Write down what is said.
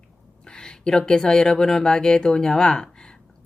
이렇게 해서 여러분은 마게도냐와